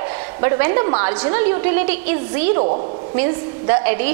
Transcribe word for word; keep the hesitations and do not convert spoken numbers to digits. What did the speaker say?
But when the marginal utility is zero, means the addition.